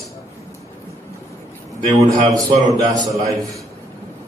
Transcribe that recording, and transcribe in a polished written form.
They would have swallowed us alive.